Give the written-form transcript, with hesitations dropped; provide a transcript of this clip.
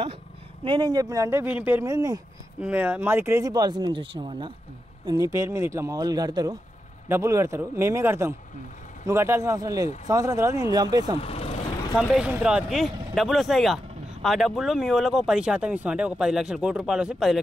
నేనేం చెప్పిన అంటే వీని పేరు మీద మాది క్రేజీ పాలసీ నుంచి వచ్చినామన్న, నీ పేరు మీద ఇట్లా మా వాళ్ళు కడతారు, డబ్బులు కడతారు, మేమే కడతాం, నువ్వు కట్టాల్సిన అవసరం లేదు. సంవత్సరం తర్వాత నేను చంపేస్తాం, చంపేసిన తర్వాతకి డబ్బులు వస్తాయిగా, ఆ డబ్బుల్లో మీ వాళ్ళకు ఒక 10% ఇస్తాం, అంటే ఒక 10 లక్షలు, కోటి రూపాయలు వస్తే 10 లక్షలు.